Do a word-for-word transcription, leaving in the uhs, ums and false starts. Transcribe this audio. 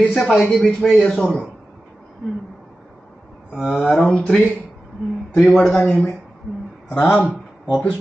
से फाइव के बीच में, यस और no? Around three three word का गेम है। राम, ऑफिस।